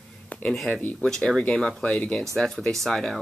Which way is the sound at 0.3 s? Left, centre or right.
Left.